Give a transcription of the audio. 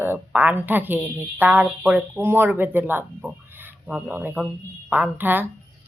পানটা খেয়ে নিই, তারপরে কোমর বেঁধে লাগবো। ভাবলাম এখন পানটা।